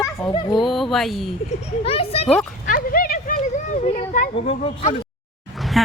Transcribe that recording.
अगो बाई, हो.